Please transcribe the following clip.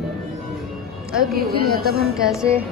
अरे भूख ही नहीं है तब हम कैसे।